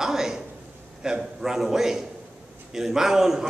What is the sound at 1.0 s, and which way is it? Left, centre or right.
A man's voice, centre.